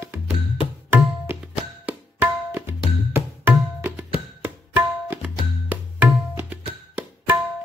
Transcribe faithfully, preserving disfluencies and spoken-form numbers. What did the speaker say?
(no speech)